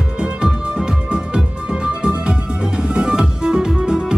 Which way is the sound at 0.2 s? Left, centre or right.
Right.